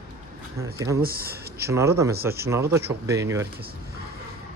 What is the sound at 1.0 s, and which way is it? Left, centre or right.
Speech, right.